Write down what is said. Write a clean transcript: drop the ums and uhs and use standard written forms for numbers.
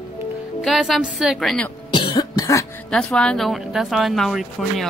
Guys, I'm sick right now. That's why I'm not recording.